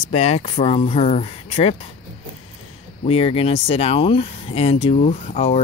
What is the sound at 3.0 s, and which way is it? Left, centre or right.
Speech, left.